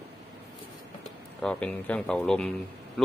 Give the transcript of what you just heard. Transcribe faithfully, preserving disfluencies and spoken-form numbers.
ก็เป็นเครื่องเป่าลม